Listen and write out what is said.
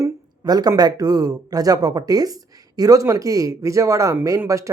Welcome back to Raza Properties. ఈరోజు మనకి Vijayawada main bus.